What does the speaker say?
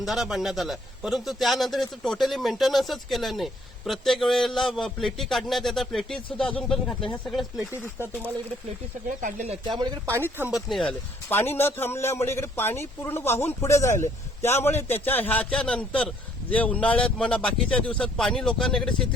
बंधारा बांधण्यात आला, परंतु त्यानंतर याचं टोटली मेंटेनन्सच केलं नाही. प्रत्येक वेळेला प्लेटी काढण्यात येतात, प्लेटी सुद्धा अजूनपर्यंत घातल्या. ह्या सगळ्या प्लेटी दिसतात तुम्हाला इकडे, प्लेटी सगळ्या काढलेल्या आहेत. त्यामुळे इकडे पाणी थांबत नाही आले. पाणी न थांबल्यामुळे इकडे पाणी पूर्ण वाहून पुढे जायले. त्यामुळे ह्याच्या नंतर जे उन्हाळ्यात म्हणा, बाकीच्या दिवसात पाणी लोकांना इकडे शेती.